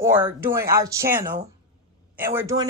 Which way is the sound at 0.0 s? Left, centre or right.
Centre.